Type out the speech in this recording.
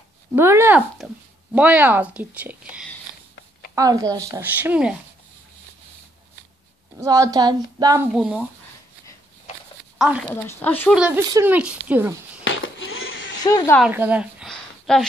Böyle yaptım. Bayağı az gidecek. Arkadaşlar, şimdi zaten ben bunu arkadaşlar şurada bir sürmek istiyorum. Şurada arkadaşlar.